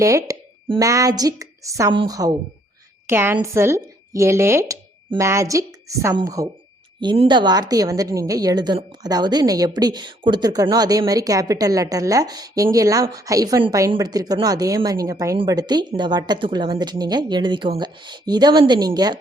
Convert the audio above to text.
Let magic somehow. Cancel elate magic somehow. இந்த வார்த்தையை வந்துட்டு நீங்கள் எழுதணும். அதாவது நான் எப்படி கொடுத்துருக்கனோ அதே மாதிரி கேபிட்டல் லெட்டரில் எங்கெல்லாம் ஹைஃபன் பயன்படுத்தியிருக்கிறனோ அதே மாதிரி நீங்கள் பயன்படுத்தி இந்த வட்டத்துக்குள்ளே வந்துட்டு நீங்கள் எழுதிக்கோங்க. இதை வந்து நீங்கள்